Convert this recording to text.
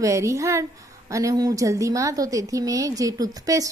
Very hard. અને હું જલ્દીમાં તો તેથી મેં જે ટૂથપેસ્ટ.